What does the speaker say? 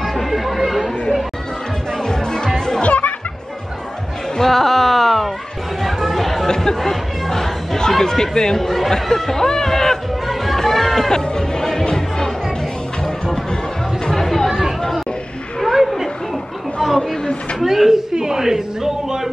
Whoa. The sugar's kicked in. Oh, he was sleeping.